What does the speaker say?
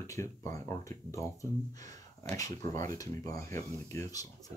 Kit by Arctic Dolphin, actually provided to me by Heavenly Gifts for